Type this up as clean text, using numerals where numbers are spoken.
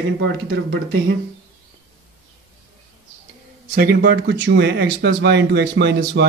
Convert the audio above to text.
Second part की तरफ बढ़ते हैं। सेकंड पार्ट कुछ यूँ है, x plus y into x minus y।